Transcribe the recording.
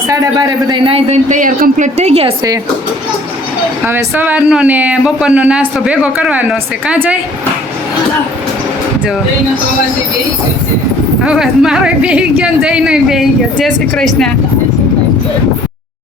12:30 બધા નાહી ધોઈને તૈયાર કમ્પ્લીટ થઈ ગયા છે. હવે સવારનો ને બપોરનો નાસ્તો ભેગો કરવાનો છે. કાં જાય? જો, હવે મારો બેહી ગયો ને જઈને બેહી ગયો. જય શ્રી કૃષ્ણ.